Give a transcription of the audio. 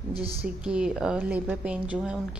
जिससे कि labour pain जो है उनकी।